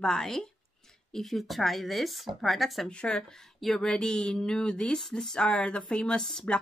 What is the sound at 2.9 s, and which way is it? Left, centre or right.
A woman's voice, left.